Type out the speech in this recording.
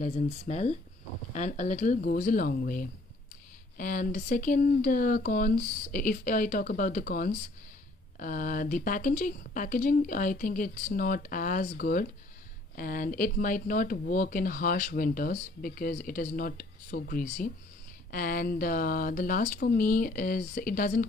Pleasant smell, and a little goes a long way. And the second cons, if I talk about the cons, the packaging, I think it's not as good, and it might not work in harsh winters because it is not so greasy. And the last for me is it doesn't